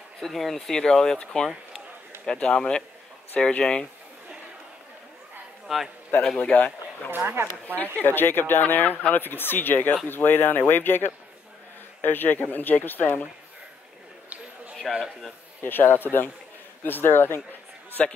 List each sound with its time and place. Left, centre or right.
0.2 s speech: centre
5.7 s a man's voice: centre
7.1 s speech: right
7.6 s speech: left
14.8 s a man's voice: centre
15.6 s a man's voice: left